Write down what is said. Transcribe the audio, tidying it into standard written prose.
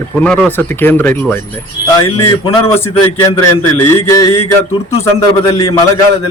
ಪುನರ್ವಸತಿ ಕೇಂದ್ರ ಇಲ್ವಾ ಇಲ್ಲಿ? ಇಲ್ಲಿ ಪುನರ್ವಸತಿ ಕೇಂದ್ರ ಅಂತ ಇಲ್ಲ. ಈಗ ತುರ್ತು ಸಂದರ್ಭದಲ್ಲಿ ಮಳೆಗಾಲದಲ್ಲಿ.